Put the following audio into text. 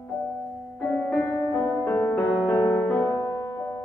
(no speech)